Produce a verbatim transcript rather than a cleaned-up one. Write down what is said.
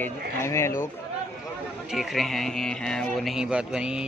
आए हुए हैं लोग, देख रहे हैं हैं वो नहीं बात बनी।